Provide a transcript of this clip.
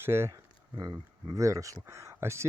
Все виросло. А з